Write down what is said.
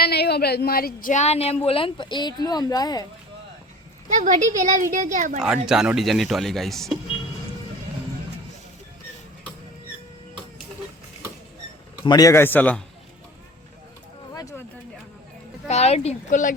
નહીં સંભળાય, મારી જાન એમ બોલે ને એટલું સંભળાય. તે બધી પેલા વિડીયો ક્યાં બનાવે? આઠ જાનો ડીઝલની ટોલી ગાઈસ. મળીએ ગાઈસ, ચલો. કાળો ટીપકો.